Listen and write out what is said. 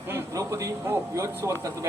Draupadi, ಯೋಚಿಸುವಂತದ್ದು.